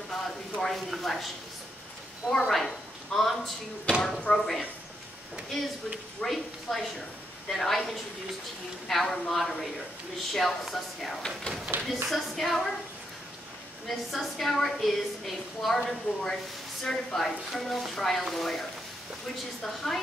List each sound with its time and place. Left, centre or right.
0.1 s a sound: centre
0.8 s a woman's voice: centre
2.3 s a woman's voice: centre
8.8 s a woman's voice: centre
11.7 s speech: right
12.1 s a woman's voice: centre
13.8 s a woman's voice: centre